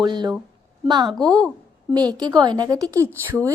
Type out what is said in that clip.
বলল, মা গো, মেয়েকে গয়নাগাটি কিচ্ছুই।